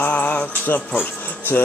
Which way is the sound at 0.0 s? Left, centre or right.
Left.